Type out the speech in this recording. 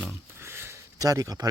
자리가.